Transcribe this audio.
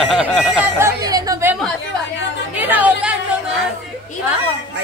Miren, nos vemos así, va. Mira, ahogándonos.